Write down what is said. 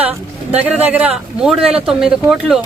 దగ్గర దగ్గర 3,009 కోట్లు.